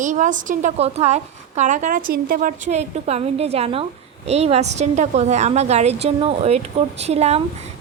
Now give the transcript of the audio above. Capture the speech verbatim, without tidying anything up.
এই বাস স্ট্যান্ডটা কোথায়, কারা কারা চিনতে পারছো একটু কমেন্টে জানাও। এই বাস স্ট্যান্ডটা কোথায়? আমরা গাড়ির জন্য ওয়েট করছিলাম।